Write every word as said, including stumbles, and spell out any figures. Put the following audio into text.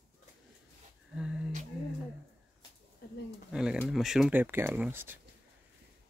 अलग है ना, मशरूम टाइप के ऑलमोस्ट।